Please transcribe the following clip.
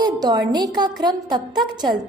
दौड़ने का क्रम तब तक चलता।